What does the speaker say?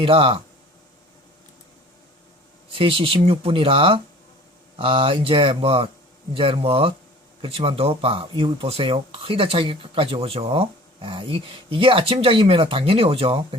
3시 16분이라, 이제 뭐, 그렇지만도, 봐, 이거 보세요. 거의 다 자기 끝까지 오죠. 이게 아침장이면 당연히 오죠.